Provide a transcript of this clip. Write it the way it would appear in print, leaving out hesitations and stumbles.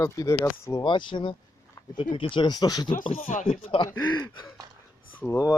Піде ряд Словаччини. І то тільки через те, що тут Словаки, Слова.